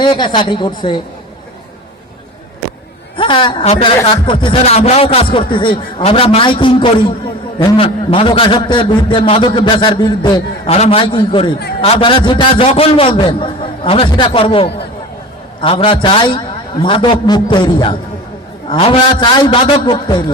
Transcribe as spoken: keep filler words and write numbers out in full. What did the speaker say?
অনেক চাকরি করছে। হ্যাঁ, আপনারা কাজ করতেছেন, আমরাও কাজ করতেছি। আমরা মাইকিং করি মাদকাসক্তের বিরুদ্ধে, মাদক বেচার বিরুদ্ধে আমরা মাইকিং করি। আপনারা যেটা যখন বলবেন আমরা সেটা করব। আমরা চাই মাদক মুক্ত এরিয়া, আমরা চাই মাদক মুক্ত এরিয়া।